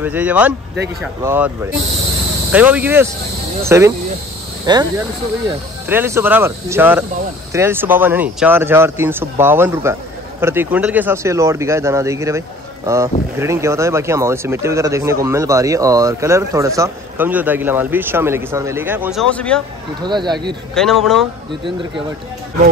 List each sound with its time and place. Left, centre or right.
0.0 s speech: centre
5.9 s speech: centre
19.3 s speech: centre
20.0 s speech: centre
20.7 s speech: centre